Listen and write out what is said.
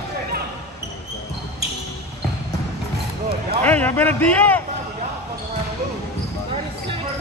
Hey, y'all better D up.